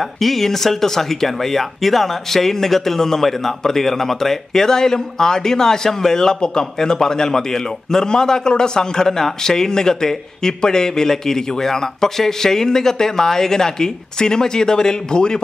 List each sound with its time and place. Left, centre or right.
0.0 s speech: centre; by 15.4 s left